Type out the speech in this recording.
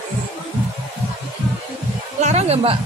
Larang nggak, Mbak?